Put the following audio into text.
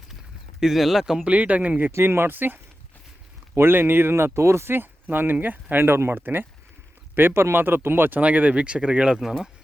ಇದನ್ನೆಲ್ಲ ಕಂಪ್ಲೀಟಾಗಿ ನಿಮಗೆ ಕ್ಲೀನ್ ಮಾಡಿಸಿ, ಒಳ್ಳೆ ನೀರನ್ನು ತೋರಿಸಿ ನಾನು ನಿಮಗೆ ಹ್ಯಾಂಡ್ ಓವರ್ ಮಾಡ್ತೀನಿ. ಪೇಪರ್ ಮಾತ್ರ ತುಂಬ ಚೆನ್ನಾಗಿದೆ ವೀಕ್ಷಕರಿಗೆ ಹೇಳೋದು ನಾನು.